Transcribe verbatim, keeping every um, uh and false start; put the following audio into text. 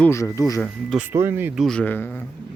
Дуже-дуже достойний, дуже.